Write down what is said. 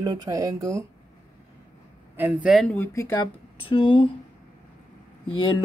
Triangle, and then we pick up two yellow.